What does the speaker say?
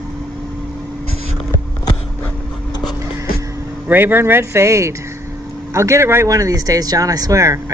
Rayburn Red Fade. I'll get it right one of these days, John, I swear.